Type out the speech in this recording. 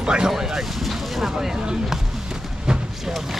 拜托的来。